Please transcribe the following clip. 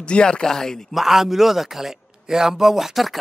Diyaarka ahayni macaamilooda kale ee amba waxtarka.